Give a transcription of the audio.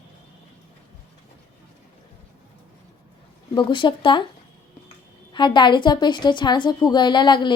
बघू शकता, हा डाळीचा पेस्ट छान असा फुगायला लागले.